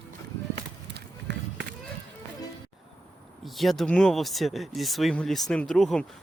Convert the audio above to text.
Я домовився зі своїм лісним другом.